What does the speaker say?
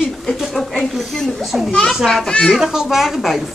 Ik heb ook enkele kinderen gezien die hier zaterdagmiddag al waren bij de